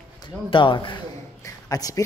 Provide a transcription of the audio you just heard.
Так, а теперь.